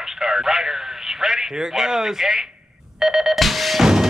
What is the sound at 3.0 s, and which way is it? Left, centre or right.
Telephone dialing, centre.